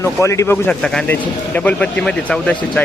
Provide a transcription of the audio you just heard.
Quality बघू शकता कांद्याची, डबल पत्तीमध्ये 1440.